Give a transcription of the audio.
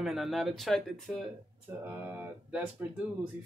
Women are not attracted to desperate dudes. You